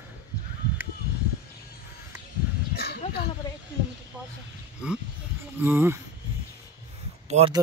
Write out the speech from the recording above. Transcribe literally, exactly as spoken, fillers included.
खै तलबाट एक किलोमिटर पर्छ। पर्दो।